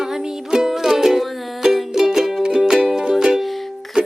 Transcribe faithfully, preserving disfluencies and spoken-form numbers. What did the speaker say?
바람이 불어오는 곳.